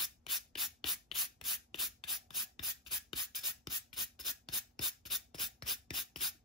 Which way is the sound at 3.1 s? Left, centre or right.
Centre.